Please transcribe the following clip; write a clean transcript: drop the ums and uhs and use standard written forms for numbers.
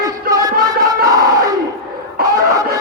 নিশ্চয় প্রয়োজন নাই।